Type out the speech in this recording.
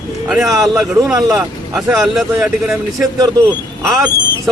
आणि हा हल्ला घडवून आणला. अशा हल्ल्याचा या ठिकाणी आम्ही निषेध करतो. आज.